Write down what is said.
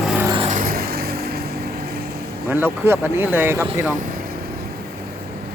เหมือนเราเคลือบอันนี้เลยครับพี่น้อง